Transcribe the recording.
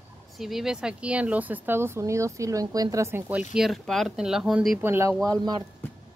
Si vives aquí en los Estados Unidos, sí lo encuentras en cualquier parte, en la Home Depot, en la Walmart.